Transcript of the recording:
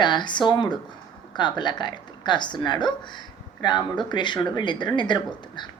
సోముడు కాపలా కాస్తున్నాడు. రాముడు కృష్ణుడు వీళ్ళిద్దరూ నిద్రపోతున్నారు.